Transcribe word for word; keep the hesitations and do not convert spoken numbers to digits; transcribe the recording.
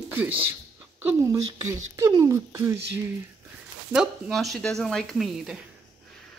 Chris. Come on, Miss Chris. Come on, Miss Chrissy. Nope, no, she doesn't like me either.